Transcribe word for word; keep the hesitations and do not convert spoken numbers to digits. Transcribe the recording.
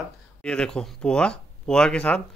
ये देखो पोहा, पोहा के साथ।